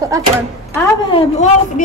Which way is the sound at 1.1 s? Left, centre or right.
Centre.